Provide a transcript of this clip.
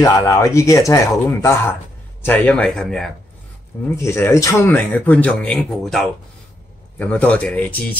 嗱嗱，我呢幾日真係好唔得閒，就係因為咁樣。咁其實有啲聰明嘅觀眾已經估到，咁啊多謝你支持。